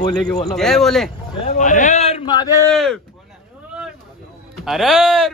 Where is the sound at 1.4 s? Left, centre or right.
Left; by 2.9 s centre.